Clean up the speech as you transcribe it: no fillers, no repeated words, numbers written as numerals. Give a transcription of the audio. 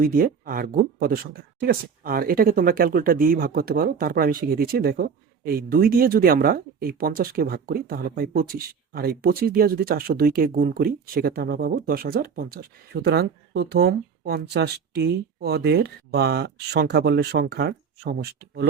দিয়ে আর গুণ পদের সংখ্যা, ঠিক আছে? আর এটাকে তোমরা ক্যালকুলেটর দিয়েই ভাগ করতে পারো। তারপর আমি শিখিয়ে দিচ্ছি, দেখো এই 2 দিয়ে যদি আমরা এই 50কে ভাগ করি তাহলে পাই 25, আর এই 25 দিয়ে যদি 402কে গুণ করি সেক্ষেত্রে আমরা পাবো 10,050। সুতরাং প্রথম 50টি পদের বা সংখ্যা বললে সংখ্যার সমষ্টি হলো।